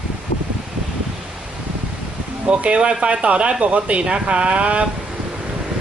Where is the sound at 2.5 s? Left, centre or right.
Right.